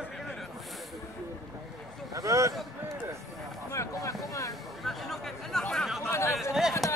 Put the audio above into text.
Kom maar, kom maar, kom maar.